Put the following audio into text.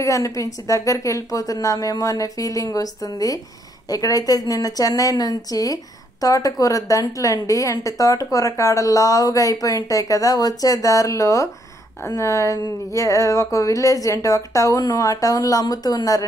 అనిపించి దగ్గరికి వెళ్ళిపోతున్నామేమో అనే ఫీలింగ్ వస్తుంది. ఇక్కడైతే నిన్న చెన్నై నుంచి తోటకూర దంట్లండి, అంటే తోటకూర కాడ లావుగా అయిపోయి ఉంటాయి కదా, వచ్చే దారిలో ఒక విలేజ్ అంటే ఒక టౌన్, ఆ టౌన్లో అమ్ముతూ ఉన్నారు.